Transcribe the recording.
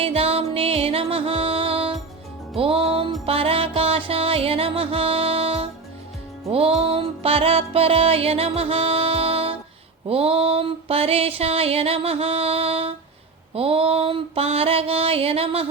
దామ్నే నమః. ఓం పరాకాశాయ నమః. ఓం పరాత్పరాయ నమః. ఓం పరేశాయ నమః. ఓం పారగాయ నమః.